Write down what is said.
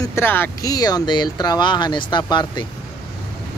Entra aquí donde él trabaja en esta parte.